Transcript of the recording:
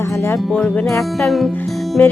তাহলে আর পড়বে না। একটা।